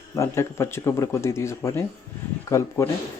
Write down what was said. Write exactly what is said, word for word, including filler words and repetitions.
దాంట్లోకి పచ్చి కొబ్బరి కొద్దిగా తీసుకొని కలుపుకొని.